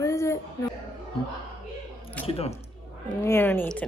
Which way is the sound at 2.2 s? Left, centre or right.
Centre.